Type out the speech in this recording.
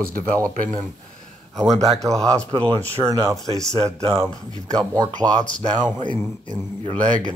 Was developing, and I went back to the hospital, and sure enough, they said, you've got more clots now in your leg.